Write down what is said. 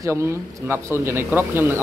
ខ្ញុំសម្រាប់សូនចំណីគ្រាប់ខ្ញុំនឹង។